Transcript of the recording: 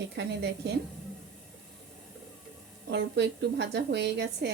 এখানে দেখেন অল্প একটু ভাজা হয়ে গেছে।